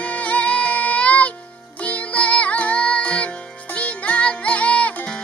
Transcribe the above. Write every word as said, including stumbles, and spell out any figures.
Ej, dile.